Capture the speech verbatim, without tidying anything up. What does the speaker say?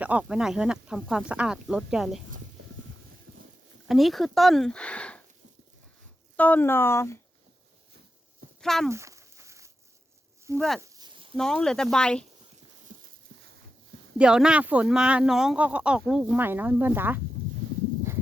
จะออกไปไหนเฮ้ยนะทำความสะอาดรถใหญ่เลย อันนี้คือต้น ต้นเอ่อพลัมเพื่อนน้องเหลือแต่ใบ เดี๋ยวหน้าฝนมาน้องก็ออกลูกใหม่นะเพื่อนจ๋า